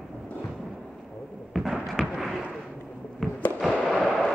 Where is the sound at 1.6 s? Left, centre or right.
Centre.